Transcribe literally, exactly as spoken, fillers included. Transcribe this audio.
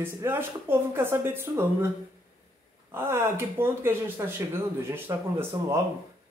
Eu acho que o povo não quer saber disso não, né? Ah, que ponto que a gente está chegando? A gente está conversando algo.